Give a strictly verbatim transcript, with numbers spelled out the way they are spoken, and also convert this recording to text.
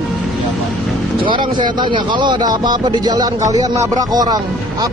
Iya, Pak. Sekarang saya tanya, kalau ada apa-apa di jalan kalian nabrak orang,